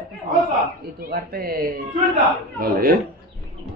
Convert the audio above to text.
Itugarpe. Vale.